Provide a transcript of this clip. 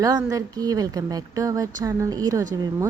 Hello అందరికీ, welcome back to our channel. ఈరోజు మేము